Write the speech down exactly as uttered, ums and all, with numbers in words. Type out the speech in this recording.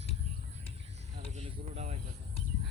আরেকজনে গরু ডাবাইতেছে।